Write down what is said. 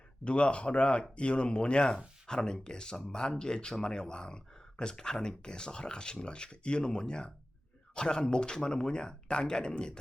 누가 허락? 이유는 뭐냐? 하나님께서 만주의 주 만의 왕. 그래서 하나님께서 허락하신 것이고 이유는 뭐냐? 허락한 목적만은 뭐냐? 딴 게 아닙니다.